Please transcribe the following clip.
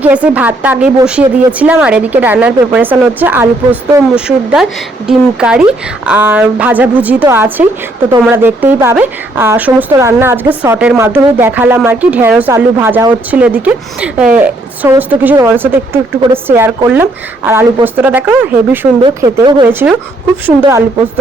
এসে ভাতটা আগে বসিয়ে দিয়েছিলাম, আর এদিকে রান্নার প্রিপারেশান হচ্ছে আলু পোস্ত, মুসুর ডাল, ডিম কারি আর ভাজাভুজি তো আছেই, তো তোমরা দেখতেই পাবে। আর সমস্ত রান্না আজকে শর্টের মাধ্যমে দেখালাম আর কি। ঢেঁড়স আলু ভাজা হচ্ছিলো এদিকে, সমস্ত কিছু তোমাদের সাথে একটু একটু করে শেয়ার করলাম। আর আলু পোস্তটা দেখো হেভি সুন্দর খেতেও হয়েছিল, খুব সুন্দর আলু পোস্ত।